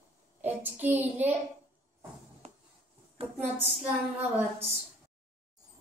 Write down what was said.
Etki ile mıknatıslanma vardır.